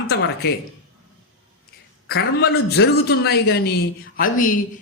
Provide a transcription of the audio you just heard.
అంతవరకే. కర్మలు జరుగుతున్నాయి కానీ అవి